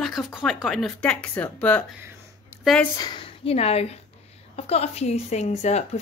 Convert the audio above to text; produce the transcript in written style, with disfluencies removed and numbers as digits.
Like I've quite got enough decks up, but there's, you know, I've got a few things up.